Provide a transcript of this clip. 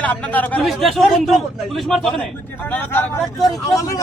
Police দেশের বন্ধু, police মারতো কেন?